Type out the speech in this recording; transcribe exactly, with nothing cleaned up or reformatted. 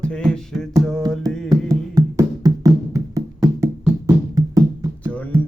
সে চলে। চণ্ডী।